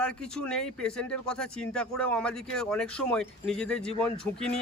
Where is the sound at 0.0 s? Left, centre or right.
Centre.